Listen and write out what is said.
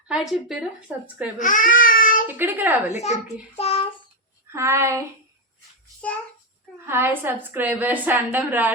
Hi చెప్పారా subscribers? ఇక్కడికి రావాలి, ఇక్కడికి. Hi hi subscribers అండం రా.